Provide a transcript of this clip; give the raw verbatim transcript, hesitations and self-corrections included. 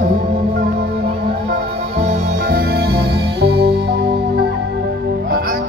I